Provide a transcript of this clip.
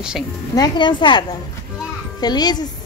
Enchendo. Né, criançada? Felizes?